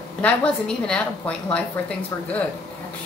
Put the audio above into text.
And I wasn't even at a point in life where things were good, actually.